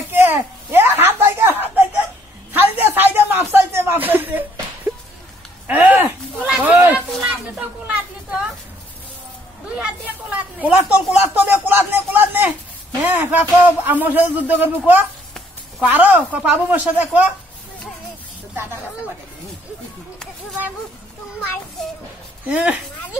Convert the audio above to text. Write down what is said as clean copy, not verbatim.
কে এ হাত বাইকে, হাত বাইকে, সাইডে সাইডে মাপ চাইছে, মাপ চাইছে। কোলাত তোল, কোলাত তোল, কোলাত নে, কোলাত নে। হ্যাঁ, কাকো আমার সাথে যুদ্ধ করবি? কো কারো কো পাবো মোর সাথে কো। বাবু। হ্যাঁ।